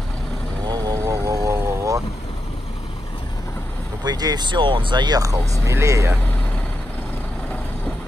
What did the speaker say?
Во-во-во-во-во-во-во. Ну, по идее, все, он заехал, смелее.